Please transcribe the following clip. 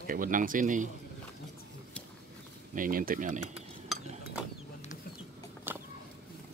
Pakai benang sini. Nih ngintipnya nih.